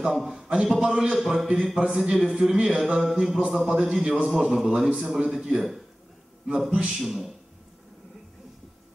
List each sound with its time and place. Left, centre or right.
0.0 s a man's voice: centre
6.7 s speech: right
7.0 s speech: centre